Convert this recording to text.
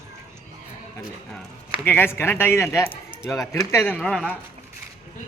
ಅಲ್ಲಿ. ಹಾಂ, okay guys, connect ಆಗಿದೆ ಅಂತೆ. ಇವಾಗ ತಿರುಗ್ತಾ ಇದೆ, ನೋಡೋಣ.